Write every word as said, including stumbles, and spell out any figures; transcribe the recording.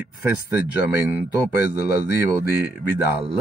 Festeggiamento per l'arrivo di Vidal.